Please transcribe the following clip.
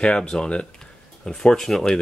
Tabs on it. Unfortunately,